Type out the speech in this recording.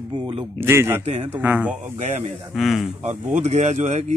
वो लोग आते हैं तो वो गया में ही जाते हैं। और बोध गया जो है कि।